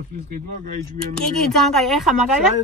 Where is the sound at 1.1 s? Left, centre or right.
Centre.